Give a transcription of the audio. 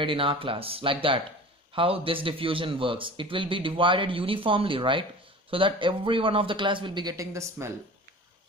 In our class, like that. How this diffusion works. It will be divided uniformly, right? So that every one of the class will be getting the smell.